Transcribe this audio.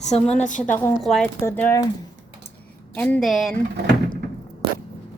So mao na siya akong kwarto there. And then.